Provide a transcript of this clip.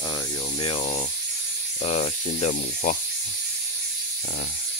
有没有新的母花。